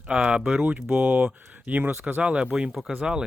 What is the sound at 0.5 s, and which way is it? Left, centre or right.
Speech, right.